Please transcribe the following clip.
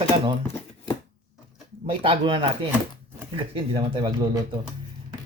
Sa ganon, maitago na natin. Kasi hindi naman tayo magluluto.